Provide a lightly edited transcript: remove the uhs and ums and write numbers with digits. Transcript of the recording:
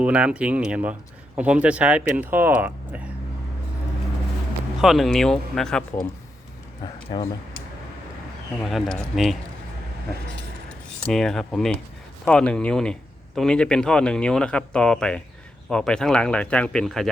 น้ำทิ้งนี่เห็นบ่ของผมจะใช้เป็นท่อ1 นิ้วนะครับผม อ่ะเดี๋ยวมาท่านดานี่ นี่นะครับผมนี่ท่อ1 นิ้วนี่ ตรงนี้จะเป็นท่อ1 นิ้วนะครับต่อไปออกไปทั้งหลังหลังจ้างเป็นขย